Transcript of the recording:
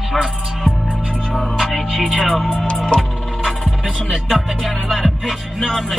Hey, Chicho. Hey, Chicho. Bitch, I'm the doctor, got a lot of patience. Now I'm the